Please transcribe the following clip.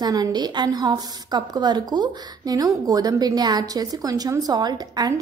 And half cup వరకు నేను గోధుమ పిండి యాడ్ చేసి కొంచెం సాల్ట్ అండ్